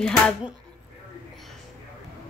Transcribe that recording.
Have.